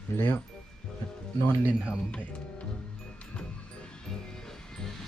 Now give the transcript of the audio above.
แล้ว นอนเล่นหำไป